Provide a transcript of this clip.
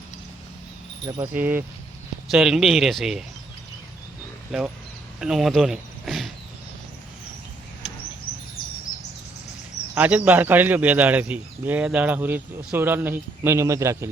એટલે પછી ચરીને બેસી રહેશે એ, એટલે એનો વાંધો નહીં. આજે જ બહાર કાઢી લ્યો 2 દાડેથી, 2 દાડા સુધી સોડા નહીં, મહિનામાં જ રાખી.